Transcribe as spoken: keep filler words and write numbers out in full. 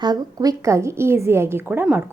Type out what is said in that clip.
ಹಾಗೂ ಕ್ವಿಕ್ಕಾಗಿ ಈಸಿಯಾಗಿ ಕೂಡ ಮಾಡ್ಕೊ.